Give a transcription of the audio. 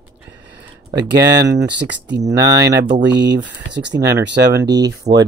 Again, 69, I believe. 69 or 70. Floyd